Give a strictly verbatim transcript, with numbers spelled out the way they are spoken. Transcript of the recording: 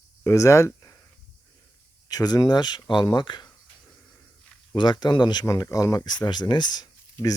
Özel çözümler almak, uzaktan danışmanlık almak isterseniz bizi